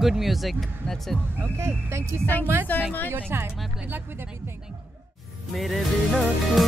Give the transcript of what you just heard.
Good music. That's it. Okay, thank you so much for your time. Good luck with everything. Thank you. मेरे बिना।